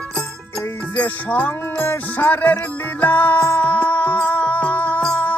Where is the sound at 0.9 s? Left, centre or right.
Left.